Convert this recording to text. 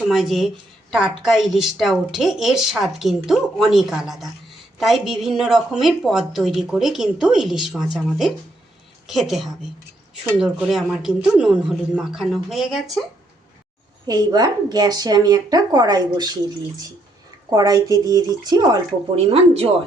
সময় যে টাটকা ইলিশটা ওঠে এর স্বাদ কিন্তু অনেক আলাদা। তাই বিভিন্ন রকমের পদ তৈরি করে কিন্তু ইলিশ মাছ আমাদের খেতে হবে। সুন্দর করে আমার কিন্তু নুন হলুদ মাখানো হয়ে গেছে। এইবার গ্যাসে আমি একটা কড়াই বসিয়ে দিয়েছি। কড়াইতে দিয়ে দিচ্ছি অল্প পরিমাণ জল।